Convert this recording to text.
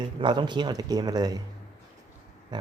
เราต้องทิ้งออกจากเกมมาเลย